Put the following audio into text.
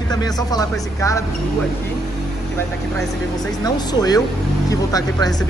Também é só falar com esse cara do Blue aqui, que vai estar aqui para receber vocês. Não sou eu que vou estar aqui para receber.